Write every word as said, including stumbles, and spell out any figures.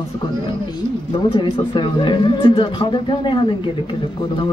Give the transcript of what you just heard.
왔었거든요. 너무 재밌었어요, 오늘. 진짜 다들 편해하는 게 느껴졌고 너무.